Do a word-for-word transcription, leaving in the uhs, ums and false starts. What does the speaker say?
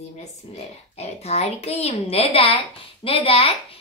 Resimleri. Evet, harikayım. Neden? Neden?